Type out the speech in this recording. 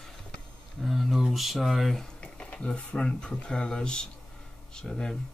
And also the front propellers, so they've